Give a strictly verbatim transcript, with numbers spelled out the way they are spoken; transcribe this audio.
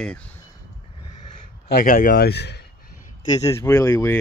Okay guys, this is really weird.